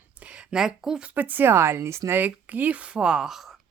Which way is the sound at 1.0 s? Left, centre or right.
Right.